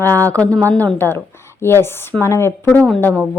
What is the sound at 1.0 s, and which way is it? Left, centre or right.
A woman's voice, left.